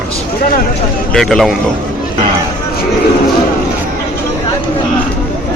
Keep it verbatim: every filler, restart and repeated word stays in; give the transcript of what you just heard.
Rate ఎలా ఉందో.